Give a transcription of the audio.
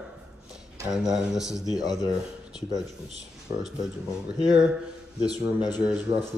And then this is the other two bedrooms. First bedroom over here. This room measures roughly